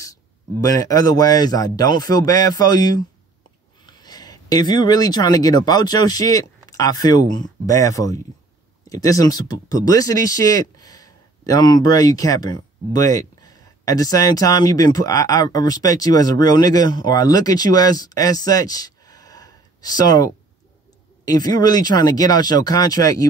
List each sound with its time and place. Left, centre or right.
0.0 s speech: centre
21.3 s speech: centre